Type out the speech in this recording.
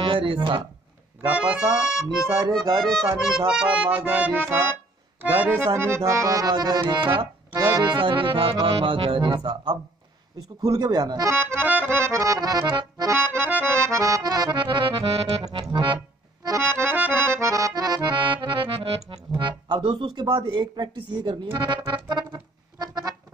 ग रे सा, गा पा सा नी सा रे गा रे सा नी धा पा मा गा रे सा, गा रे सा नी धा पा मा गा रे सा, गा रे सा नी धा पा मा गा रे सा। अब इसको खुल के बजाना है। अब दोस्तों उसके बाद एक प्रैक्टिस ये करनी है।